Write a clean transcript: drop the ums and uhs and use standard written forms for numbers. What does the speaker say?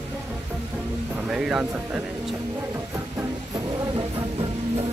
हाँ, मैं ही डांस आता है। अच्छा।